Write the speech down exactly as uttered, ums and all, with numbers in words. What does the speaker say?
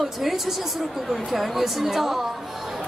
제일 최신 수록곡을 이렇게 알고 계시네요. 진짜.